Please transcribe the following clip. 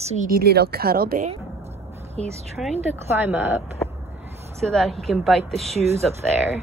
Sweetie little Cuddlebear. He's trying to climb up so that he can bite the shoes up there.